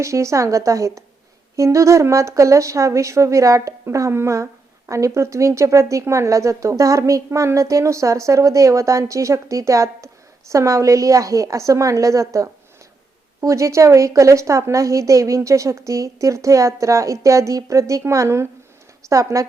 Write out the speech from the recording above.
सांगत आहेत. हिंदू धर्मात कलश हा विश्व, विराट, ब्रह्मा आणि पृथ्वीचे प्रतीक मानला जातो. धार्मिक मान्यतेनुसार सर्व देवतांची शक्ती त्यात समावलेली आहे असं मानलं जातं. पूजेच्या वेळी कलश स्थापना ही देवींच्या शक्ती, तीर्थयात्रा इत्यादी प्रतीक मानून स्थापना.